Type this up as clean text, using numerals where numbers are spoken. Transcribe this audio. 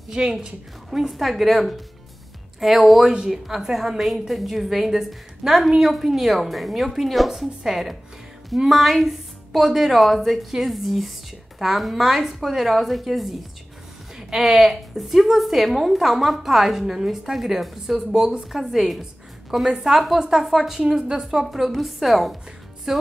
Gente, o Instagram é hoje a ferramenta de vendas, na minha opinião, né? Minha opinião sincera, mais poderosa que existe, tá? Mais poderosa que existe. Se você montar uma página no Instagram para os seus bolos caseiros, começar a postar fotinhos da sua produção,